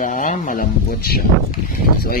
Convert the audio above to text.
Malambot siya. So,